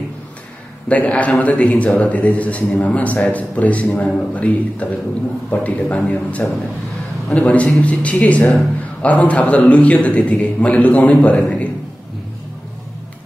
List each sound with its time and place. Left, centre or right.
0.8 s a man's voice: left